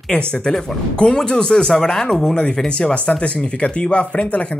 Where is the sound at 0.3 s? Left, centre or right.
Centre.